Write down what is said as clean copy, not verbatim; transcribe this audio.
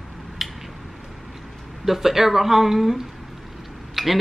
The Forever Home. And